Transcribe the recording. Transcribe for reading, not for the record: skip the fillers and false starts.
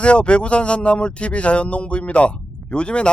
안녕하세요. 백우산 산나물TV 자연농부입니다. 요즘에